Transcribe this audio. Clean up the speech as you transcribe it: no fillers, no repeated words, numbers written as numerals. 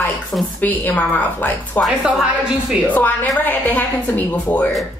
Like some spit in my mouth, like twice. And so how did you feel? So I never had that happen to me before.